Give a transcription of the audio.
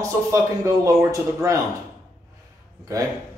Also fucking go lower to the ground. Okay?